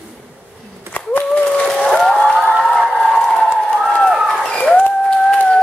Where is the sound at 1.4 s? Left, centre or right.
Centre.